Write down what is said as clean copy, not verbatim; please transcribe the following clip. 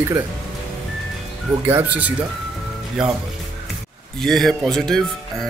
दिख रहा है वो गैप से सीधा यहाँ पर। ये है पॉजिटिव।